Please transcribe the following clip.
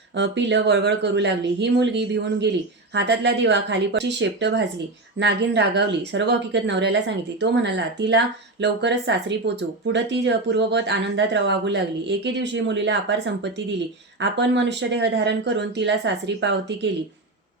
पिलं वळवळ करू लागली. ही मुलगी भिवून गेली. हातातला दिवा खाली शेपटं भाजली. नागिन रागावली. सर्व हकीकत नवऱ्याला सांगितली. तो म्हणाला, तिला लवकरच सासरी पोचवू. पुढं ती पूर्ववत आनंदात वागू लागली. एके दिवशी मुलीला अपार संपत्ती दिली. आपण मनुष्यदेह धारण करून तिला सासरी पावती केली.